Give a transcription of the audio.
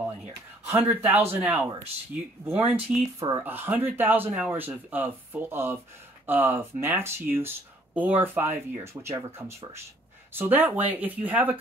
In here, 100,000 hours. You warranted for 100,000 hours of max use or 5 years, whichever comes first. So that way, if you have a